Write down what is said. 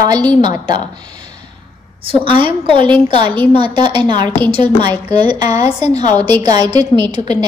Kali Mata. So I am calling Kali Mata and Archangel Michael as and how they guided me to connect.